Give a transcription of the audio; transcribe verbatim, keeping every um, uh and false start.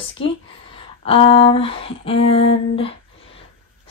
Um, and.